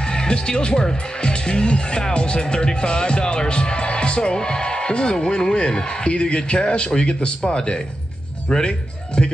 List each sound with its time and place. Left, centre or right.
0.0 s speech: left
6.0 s speech: left